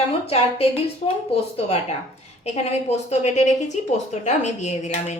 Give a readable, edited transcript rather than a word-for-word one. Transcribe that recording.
4 table spoon পোস্ত বাটা। এখানে আমি পোস্ত বেটে রেখেছি, পোস্তটা আমি দিয়ে দিলাম।